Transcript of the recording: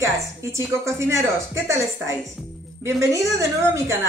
Chicas y chicos cocineros, ¿qué tal estáis? Bienvenidos de nuevo a mi canal.